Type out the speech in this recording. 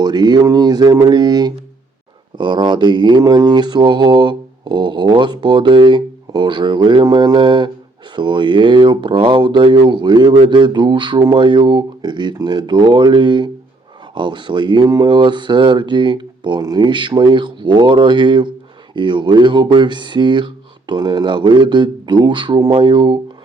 Рівній землі. Ради імені свого, о Господи, оживи мене, своєю правдою виведи душу мою від недолі, а в своїм милосерді понищ моїх ворогів і вигуби всіх, хто ненавидить душу мою.